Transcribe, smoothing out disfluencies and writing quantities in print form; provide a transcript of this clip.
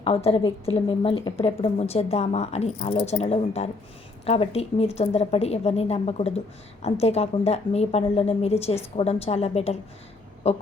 అవతల వ్యక్తులు మిమ్మల్ని ఎప్పుడెప్పుడు ముంచేద్దామా అని ఆలోచనలో ఉంటారు. కాబట్టి మీరు తొందరపడి ఎవరిని నమ్మకూడదు. అంతేకాకుండా మీ పనులను మీరు చేసుకోవడం చాలా బెటర్.